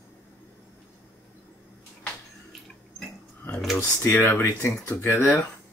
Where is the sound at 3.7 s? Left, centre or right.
Left.